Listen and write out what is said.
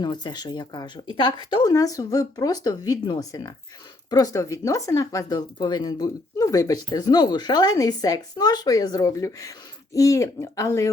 Ну, це, що я кажу. І так, хто у нас просто в відносинах? Просто в відносинах вас повинен бути, ну, вибачте, знову шалений секс. Ну, а що я зроблю? Але